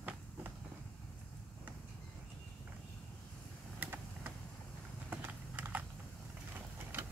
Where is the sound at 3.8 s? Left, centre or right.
Right.